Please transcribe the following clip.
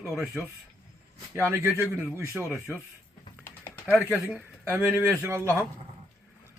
Uğraşıyoruz. Yani gece gündüz bu işle uğraşıyoruz. Herkesin emeğini versin Allah'ım.